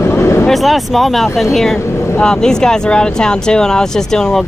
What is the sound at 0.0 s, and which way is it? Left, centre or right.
Vehicle, left.